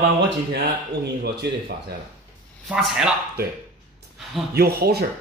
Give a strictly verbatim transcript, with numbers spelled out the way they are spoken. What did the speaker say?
板，我今天我跟你说，绝对发财了。发财了。对，有好事儿。